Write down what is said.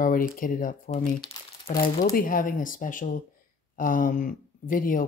Already kitted up for me, but I will be having a special video.